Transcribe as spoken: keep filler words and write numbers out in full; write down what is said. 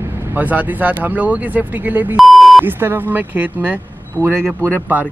और साथ ही साथ हम लोगों की सेफ्टी के लिए भी। इस तरफ में खेत में पूरे के पूरे पार्क।